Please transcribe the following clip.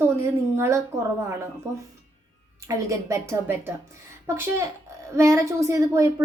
തോന്നിയത് നിങ്ങൾ കുറവാണ്, അപ്പോൾ I will get better better. പക്ഷേ വേറെ ചൂസ് ചെയ്ത് പോയപ്പോൾ.